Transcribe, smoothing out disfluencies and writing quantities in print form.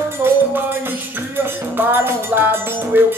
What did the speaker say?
Canoa enchia, para um lado eu.